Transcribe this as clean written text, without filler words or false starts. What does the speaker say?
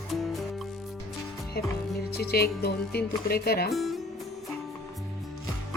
हे पहा, मिरचीचे एक 2-3 तुकडे करा.